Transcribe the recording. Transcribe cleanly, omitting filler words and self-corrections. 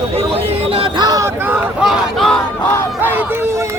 দিল্লি না ঢাকা, ঢাকা, এই দিল্লি।